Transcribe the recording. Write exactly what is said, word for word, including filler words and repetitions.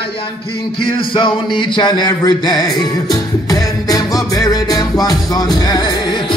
Lion King kill sound each and every day. Then them go bury them on Sunday.